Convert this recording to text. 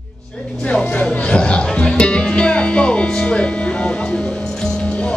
Shake your tail feather. Backbone slip if you want to.